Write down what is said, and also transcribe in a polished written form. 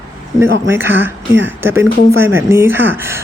นึกออกไหมคะเนี่ยจะเป็นโคมไฟแบบนี้ค่ะ